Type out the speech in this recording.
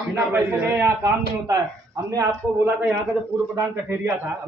बिना पैसे लिए यहाँ काम नहीं होता है। हमने आपको बोला था, यहाँ का जो पूर्व प्रधान कठेरिया था,